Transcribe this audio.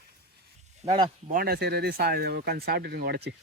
இந்தாடா போண்டா செய்கிறது உட்காந்து சாப்பிட்டுட்டுங்க உடச்சி.